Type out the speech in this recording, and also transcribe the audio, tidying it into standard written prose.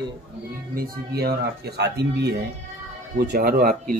मुरीद में से भी है और आपके खादिम भी हैं, वो चारों आपकी।